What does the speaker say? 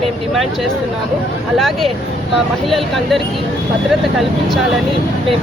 మేము డిమాండ్ చేస్తున్నాము. అలాగే మా మహిళలకు అందరికీ భద్రత కల్పించాలని మేము.